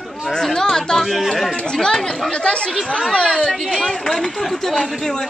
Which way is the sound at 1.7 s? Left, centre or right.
Left.